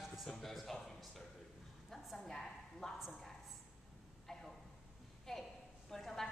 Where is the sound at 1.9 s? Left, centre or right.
Centre.